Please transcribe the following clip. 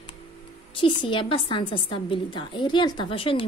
ci sia abbastanza stabilità. E in realtà facendo